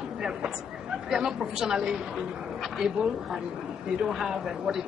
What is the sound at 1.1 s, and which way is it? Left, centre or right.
A woman's voice, centre.